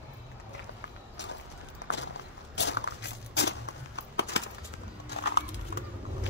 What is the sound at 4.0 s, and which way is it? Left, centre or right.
Clip-clop, left.